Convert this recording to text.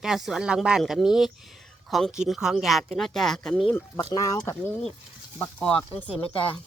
จ้าสวนหลังบ้านก็มี ของกินของอยากอยู่เนาะจ้าก็มีบักนาวก็มีบักกอกจังซี่แม่จ้า